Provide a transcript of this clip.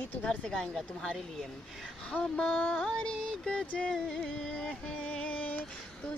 उधर से गाएंगा तुम्हारे लिए। हमारी गजल है तो।